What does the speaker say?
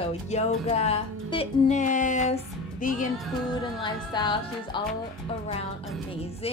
Yoga, fitness, vegan food and lifestyle. She's all around amazing.